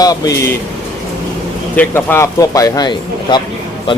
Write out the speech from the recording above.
ก็มี เช็คสภาพทั่วไปให้นะครับตอน